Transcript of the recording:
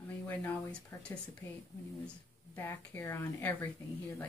He wouldn't always participate when he was back here on everything. He would like